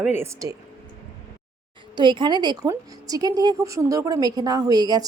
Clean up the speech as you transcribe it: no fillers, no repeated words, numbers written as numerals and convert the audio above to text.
রেস্টে। তো এখানে দেখুন চিকেনটিকে খুব সুন্দর করে মেখে নেওয়া হয়ে গেছে।